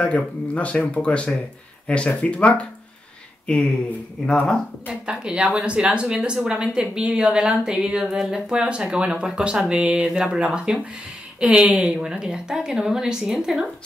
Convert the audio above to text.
Que no sé, un poco ese feedback. Y nada más. Ya está, que ya, bueno, se irán subiendo seguramente vídeos delante y vídeos del después, o sea que bueno, pues cosas de la programación. Y bueno, que ya está, que nos vemos en el siguiente, ¿no?